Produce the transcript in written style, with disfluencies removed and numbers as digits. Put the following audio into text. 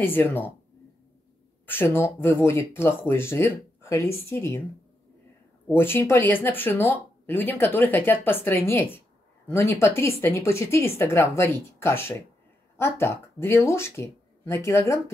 Зерно. Пшено выводит плохой жир, холестерин. Очень полезно пшено людям, которые хотят постройнеть, но не по 300, не по 400 грамм варить каши, а так, 2 ложки на килограмм.